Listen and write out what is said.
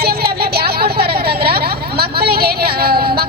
Tablet ಯಾಕೆ ಕೊಡ್ತಾರಂತಂದ್ರ ಮಕ್ಕಳಿಗೆ.